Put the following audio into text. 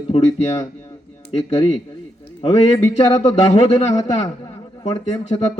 થોડી ત્યાં એ કરી. હવે એ બિચારા તો દાહોદના હતા, પણ તેમ છતાં.